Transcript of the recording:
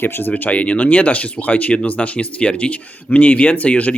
Przyzwyczajenie? No nie da się, słuchajcie, jednoznacznie stwierdzić. Mniej więcej, jeżeli